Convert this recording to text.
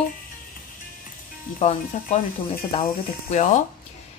이번 사건을 통해서 나오게 됐고요.